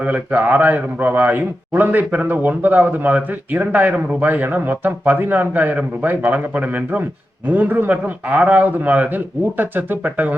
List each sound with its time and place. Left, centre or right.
0.0 s a man's voice: right